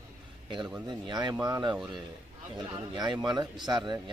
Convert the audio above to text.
எங்களுக்கு வந்து நியாயமான விசாரணை.